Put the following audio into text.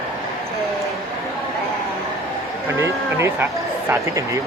7 8 อันนี้สาธิตอย่างนี้